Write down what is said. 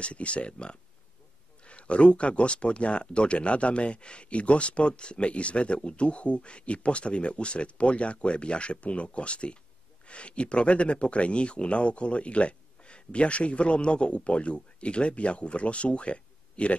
27. Ruka Gospodnja dođe nadame i Gospod me izvede u duhu i postavi me usred polja koje bijaše puno kosti. I provede me pokraj njih unaokolo i gle, bijaše ih vrlo mnogo u polju i gle bijahu vrlo suhe. I reče